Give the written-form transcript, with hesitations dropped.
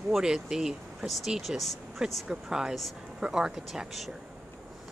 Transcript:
Awarded the prestigious Pritzker Prize for Architecture.